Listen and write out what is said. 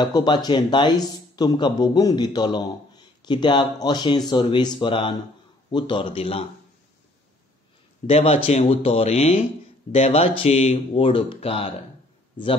जाकोबाचें दायज तुमकां भोगूंक दितलो, कित्याक अशें सर्वेस्परान उतर दिलां. देवाचें उतर हें देवाचे व्हड उपकार.